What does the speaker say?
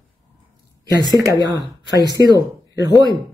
Y a decir que había fallecido el joven.